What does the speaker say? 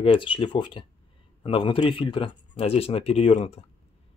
Шлифовке. Она внутри фильтра, а здесь она перевернута.